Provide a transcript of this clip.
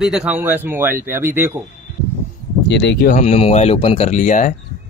अभी दिखाऊंगा इस मोबाइल पे, अभी देखो। ये देखिए हमने मोबाइल ओपन कर लिया है।